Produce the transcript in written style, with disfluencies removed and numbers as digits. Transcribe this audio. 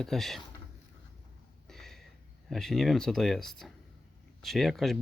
Jakaś... Ja się nie wiem, co to jest. Czy jakaś